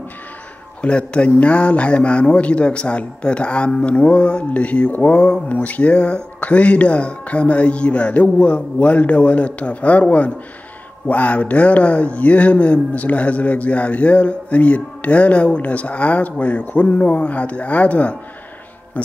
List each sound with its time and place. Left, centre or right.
0.8 s a man's voice: centre